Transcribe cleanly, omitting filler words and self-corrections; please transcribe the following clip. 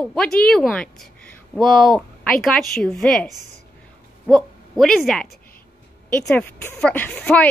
What do you want? Well, I got you this. What is that? It's a